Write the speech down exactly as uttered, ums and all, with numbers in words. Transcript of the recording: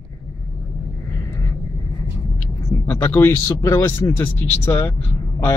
Na takový super lesní cestičce a